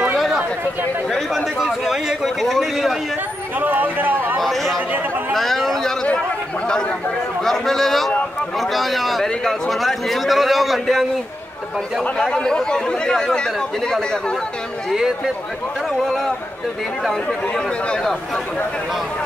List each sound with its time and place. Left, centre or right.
1.3 s a man's voice: centre
3.5 s a sound: right
4.4 s chatter: centre
5.3 s a sound: centre
6.7 s chatter: centre
7.4 s a man's voice: centre
12.0 s speech: centre
14.9 s a man's voice: centre